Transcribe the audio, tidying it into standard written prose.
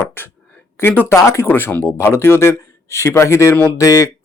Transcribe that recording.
কিন্তু তা কি করে সম্ভব? ভারতীয়দের সিপাহীদের মধ্যে।